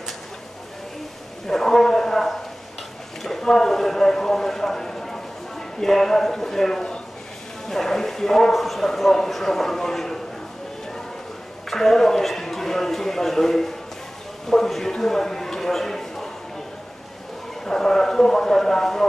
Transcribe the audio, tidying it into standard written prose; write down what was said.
Ευχόμεθα και πάντοτε θα ευχόμεθα η αγάπη του Θεού να καλύπτει όλους τους ανθρώπους όπως γνωρίζουμε. Ξέρουμε στην κοινωνική μας ζωή ότι ζητούμε την δικαιοσύνη. Τα παραπτώματα τα ανθρώπινα.